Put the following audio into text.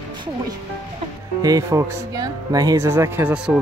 Fúj. Hey Fox, Igen? Nehéz ezekhez a.